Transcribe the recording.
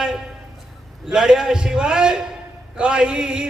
लढ्याशिवाय काहीही.